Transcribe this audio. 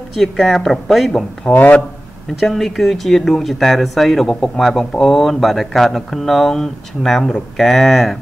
ជាការប្រពៃបំផុត។ អញ្ចឹងនេះគឺជាដួងជតារាសីរបស់ពុកម៉ែបងប្អូន បាទ ដែលកើតនៅក្នុងឆ្នាំរកា។